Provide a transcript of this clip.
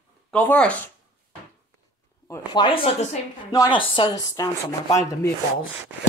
Go first. Why I set this? Same time. No, I gotta set this down somewhere by the meatballs.